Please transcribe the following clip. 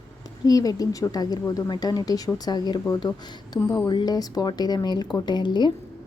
Pre wedding shoot ಆಗಿರ್ಬೋದು, maternity shoots ಆಗಿರ್ಬೋದು, ತುಂಬ ಒಳ್ಳೆಯ ಸ್ಪಾಟ್ ಇದೆ ಮೇಲ್ಕೋಟೆಯಲ್ಲಿ.